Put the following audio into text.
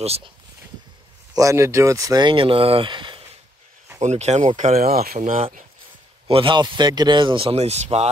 Just letting it do its thing, and when we can, we'll cut it off. I'm not, with how thick it is in some of these spots.